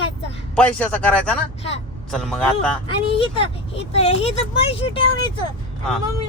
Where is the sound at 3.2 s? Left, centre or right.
Centre.